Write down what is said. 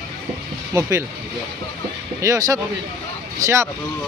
Mobil. Ayo, set. Siap.